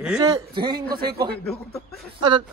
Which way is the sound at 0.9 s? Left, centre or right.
Right.